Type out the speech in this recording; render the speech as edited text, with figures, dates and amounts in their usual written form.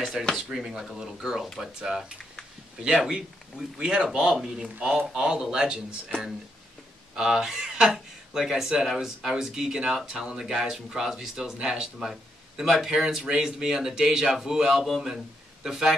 I started screaming like a little girl. But yeah, we had a ball meeting all the legends, and like I said, I was geeking out, telling the guys from Crosby, Stills, Nash that my parents raised me on the Deja Vu album, and the fact.